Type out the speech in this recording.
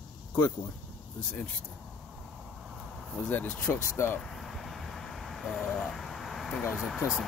Quick one. It's interesting. I was at this truck stop. I think I was in Pennsylvania.